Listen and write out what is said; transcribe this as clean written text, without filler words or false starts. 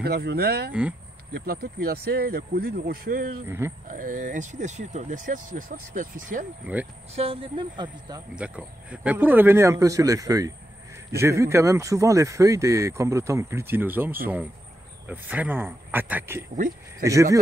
Gravionnaires, les plateaux cuirassés, les collines rocheuses, ainsi de suite. Les sols superficiels, c'est les mêmes habitats. D'accord. Mais pour revenir un peu sur les feuilles, j'ai vu quand même souvent les feuilles des Combretum glutinosum sont vraiment attaquées. Oui. Et j'ai vu